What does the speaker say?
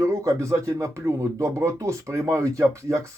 Рук обязательно плюнуть. Доброту сприймають як